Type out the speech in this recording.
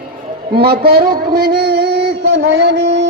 मकरुक्मिणी सनयनी.